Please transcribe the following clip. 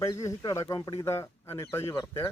بائی جی، اسیں گھاڑا کمپنی دا انیتا جی ورتیا۔